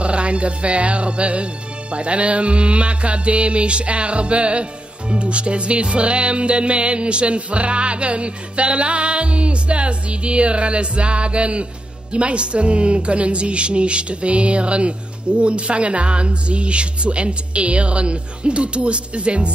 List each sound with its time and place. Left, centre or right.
0.0 s speech: right